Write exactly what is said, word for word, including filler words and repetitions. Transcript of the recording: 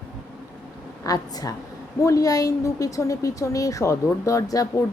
আচ্ছা, বলিয়া ইন্দু পিছনে পিছনে সদর দরজা।